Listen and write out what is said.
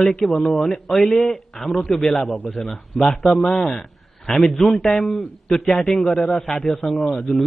के भन्नुभयो भने अहिले हाम्रो त्यो बेला भएको छैन। वास्तवमा हामी जुन टाइम त्यो च्याटिङ गरेर साथीहरूसँग जुन।